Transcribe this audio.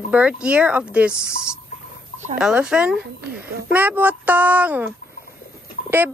Birth year of this elephant? แม่บัวตอง They